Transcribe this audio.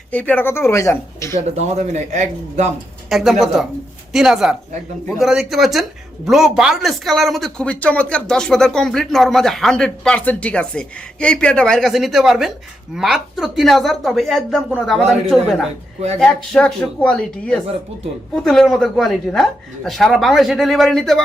এই পেয়ারটা কত করে ভাইজান? এটা একটা দামাদামি নাই, একদম। একদম কত? 3000। একদম। বন্ধুরা দেখতে পাচ্ছেন, ব্লু বার্ডলেস কালারের মধ্যে খুবই চমৎকার, 10 পাতার কমপ্লিট, নর্মালি 100% ঠিক আছে। এই পেয়ারটা ভাইয়ের কাছে নিতে পারবেন মাত্র 3000, তবে একদম কোনো দামাদামি চলবে না। 100 100 কোয়ালিটি, ইয়েস। একবারে পুতুল। পুতুলের মতো কোয়ালিটি না? আর সারা বাংলাদেশে ডেলিভারি নিতে পারবেন।